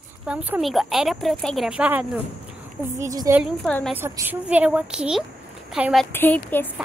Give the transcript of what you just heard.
Vamos comigo. Era pra eu ter gravado o vídeo dele limpando, mas só que choveu aqui. Caiu uma tempestade.